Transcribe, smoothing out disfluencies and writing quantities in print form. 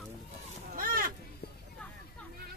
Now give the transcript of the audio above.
Ma.